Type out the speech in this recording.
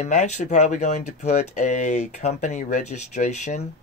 I'm actually probably going to put a company registration.